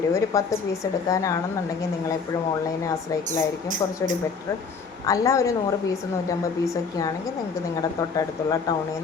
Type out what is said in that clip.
ഒരു 10 പീസ് എടുക്കാനാണെന്നുണ്ടെങ്കിൽ നിങ്ങളെപ്പോഴും ഓൺലൈനെ ആശ്രയിക്കലായിരിക്കും കുറച്ചുകൂടി ബെറ്റർ. അല്ല, ഒരു 100 പീസ് 150 പീസൊക്കെ ആണെങ്കിൽ നിങ്ങൾക്ക് നിങ്ങളുടെ തൊട്ടടുത്തുള്ള ടൗണിൽ.